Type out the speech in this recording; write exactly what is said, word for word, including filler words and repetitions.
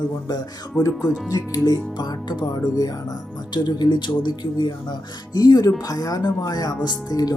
കൊണ്ട് ഒരു കുഞ്ഞു കിളി പാട്ട് പാടുകയാണ്. മറ്റൊരു കിളി ചോദിക്കുകയാണ്, ഈ ഒരു ഭയാനമായ അവസ്ഥയിലും.